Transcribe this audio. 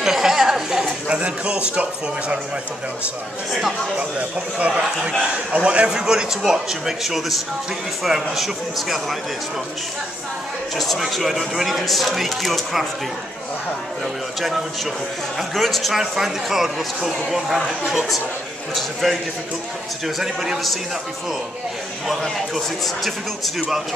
And then call stop for me as I run my thumb down the side. Stop. About there. Pop the card back for me. I want everybody to watch and make sure this is completely fair. I'm going to shuffle them together like this, watch. Just to make sure I don't do anything sneaky or crafty. There we are, genuine shuffle. I'm going to try and find the card, what's called the one-handed cut, which is a very difficult cut to do. Has anybody ever seen that before? The one-handed cut. It's difficult to do, but I'll try.